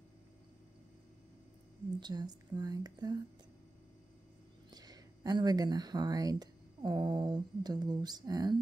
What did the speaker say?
Just like that. And we're gonna hide all the loose ends.